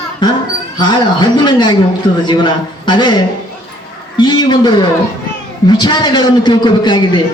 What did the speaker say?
ಹಾಳ ಹದ್ದಿನಂಗಾಗಿ ಹೋಗ್ತದೆ ಜೀವನ. ಅದೇ ಈ ಒಂದು ವಿಚಾರಗಳನ್ನು ತಿಳ್ಕೋಬೇಕಾಗಿದೆ.